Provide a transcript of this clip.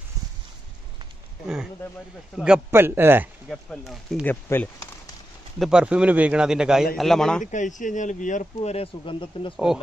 ഗപ്പൽ അല്ലേ? ഗപ്പൽ. ഇത് പെർഫ്യൂമിന് ഉപയോഗിക്കണം. അതിന്റെ കായ് നല്ല മണം. ഇത് കഴിച്ചു കഴിഞ്ഞാൽ വിയർപ്പ് വരെ സുഗന്ധത്തിന്റെ.